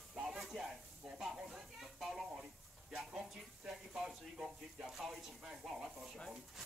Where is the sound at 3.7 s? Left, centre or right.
Centre.